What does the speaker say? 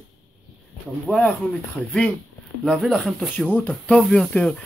כמובן אנחנו מתחייבים להביא לכם את השירות הטוב ביותר.